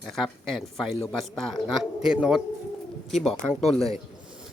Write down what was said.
นะครับ and ไฟโรบัสต้านะ taste note ที่บอกข้างต้นเลย